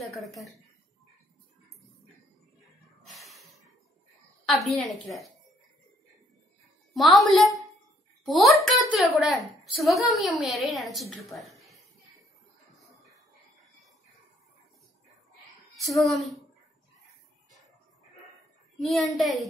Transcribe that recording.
கிடக்கார் அப்படின்னு நினைக்கிறார். மாமல்லர் போர்க்களத்துல கூட சிவகாமி அம்மையாரே நினைச்சிட்டு இருப்பார். சிவகாமி, நீ என்கிட்ட.